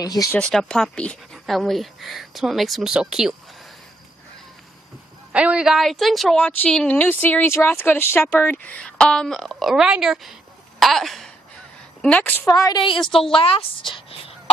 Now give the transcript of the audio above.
He's just a puppy, and that's what makes him so cute. Anyway, guys, thanks for watching the new series, Roscoe the Shepherd. Reminder, next Friday is the last